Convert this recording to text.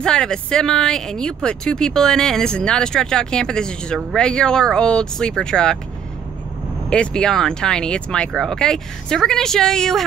Inside of a semi and you put two people in it, and this is not a stretch out camper, this is just a regular old sleeper truck. It's beyond tiny, it's micro, okay? So we're gonna show you